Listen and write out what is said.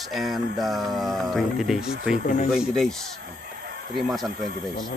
And 20 days. 20 days. 20 days. 3 months and 20 days.